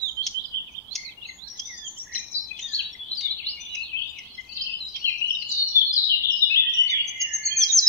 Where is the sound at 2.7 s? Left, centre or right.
Right.